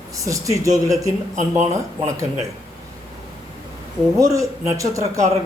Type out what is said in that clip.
சிருஷ்டி ஜோதிடத்தின் அன்பான வணக்கங்கள். ஒவ்வொரு நட்சத்திரக்காரர்கள்.